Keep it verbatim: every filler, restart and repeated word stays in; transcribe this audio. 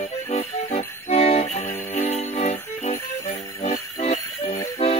(no speech)